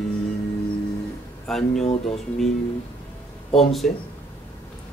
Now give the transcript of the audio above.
Año 2011.